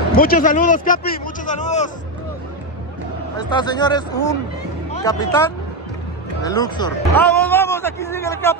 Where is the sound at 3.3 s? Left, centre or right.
Centre.